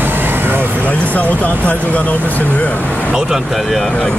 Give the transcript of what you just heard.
Ja, vielleicht ist der Autoanteil sogar noch ein bisschen höher. Autoanteil, ja.